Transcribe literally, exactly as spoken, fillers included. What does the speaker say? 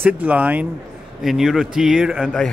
Line in Eurotier, and I